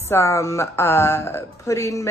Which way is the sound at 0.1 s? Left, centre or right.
Centre.